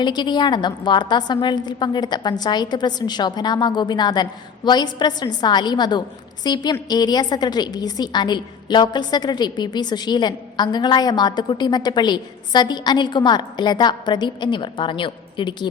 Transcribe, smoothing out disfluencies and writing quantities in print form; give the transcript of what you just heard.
അവഹേളിക്കുകയാണെന്നും വാർത്താസമ്മേളനത്തിൽ പങ്കെടുത്ത panchayat president Shobhanamma Gopinathan, vice president Sally Madhu, CPM area secretary VC Anil, local secretary PP Susheelan, അംഗങ്ങളായ മാത്തുക്കുട്ടി മറ്റപ്പള്ളി, സതി അനിൽകുമാർ, ലത പ്രദീപ് എന്നിവർ പറഞ്ഞു. ഇടുക്കി.